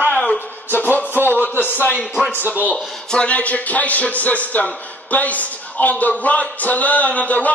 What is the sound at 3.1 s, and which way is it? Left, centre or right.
Speech, left.